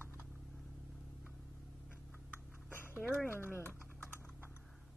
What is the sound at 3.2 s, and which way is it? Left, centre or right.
Speech, left.